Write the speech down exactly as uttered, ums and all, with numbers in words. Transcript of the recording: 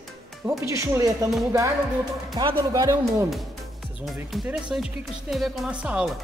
Eu vou pedir chuleta num lugar, no outro, cada lugar é um nome. Vocês vão ver que interessante o que isso tem a ver com a nossa aula.